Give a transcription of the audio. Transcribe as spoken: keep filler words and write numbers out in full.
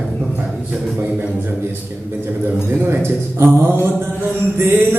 Pani, żeby moi mężem, wieśkiem, będziemy do Londynu lecieć. O, do Londynu.